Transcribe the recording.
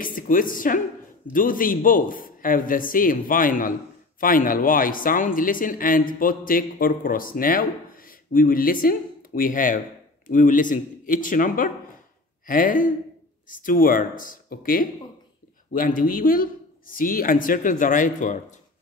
Next question, do they both have the same final Y sound? Listen and put tick or cross. Now we will listen. We will listen. Each number has two words, okay? Okay. And we will see and circle the right word.